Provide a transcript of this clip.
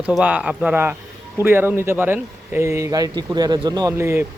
অথবা আপনারা কুরিয়ারও নিতে পারেন। এই গাড়িটি কুরিয়ারের জন্য অনলি।